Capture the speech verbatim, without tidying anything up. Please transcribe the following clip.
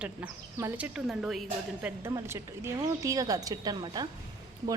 మల్లె చెట్టు ఉందండి, ఈ రోజు పెద్ద మల్లె చెట్టు. ఇదేమో తీగ కాదు, చెట్టు అనమాట.